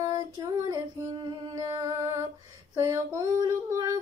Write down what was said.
في النار. فيقول.